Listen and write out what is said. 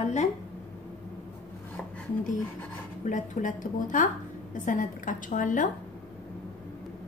እንዲህ ሁለት ሁለት ቦታ እሰነጥቃቸዋለሁ።